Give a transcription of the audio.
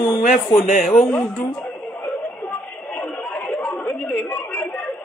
Earphone ẹ̀, ó ń dún. What did you say?